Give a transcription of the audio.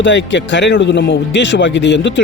ಸಮುದಾಯಕ್ಕೆ ಕರೆ ನೀಡುವುದು ನಮ್ಮ ಉದ್ದೇಶವಾಗಿದೆ ಎಂದು.